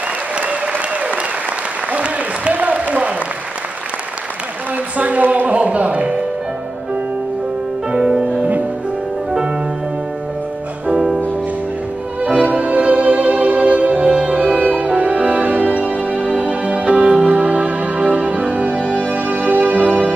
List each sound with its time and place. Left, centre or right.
0.4 s applause: right
4.9 s speech: right
5.5 s music: right
12.4 s music: right